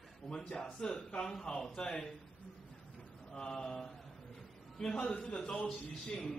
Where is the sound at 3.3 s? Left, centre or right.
Centre.